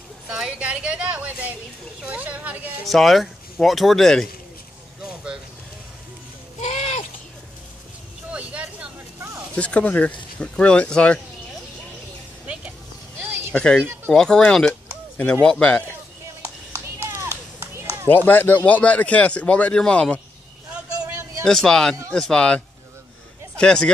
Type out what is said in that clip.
Sawyer, got to go that way, baby. Troy, show him how to go. Sawyer, walk toward Daddy. Go on, baby. Troy, you got to tell him how to cross. Just come up here. Come here, Sawyer. Make it. Okay, walk around it and then walk back. Walk back to Cassie. Walk back to your mama. I'll go around the It's fine. It's fine. Cassie, go.